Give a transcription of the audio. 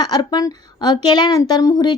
अर्पण केल्यानंतर मोहरी.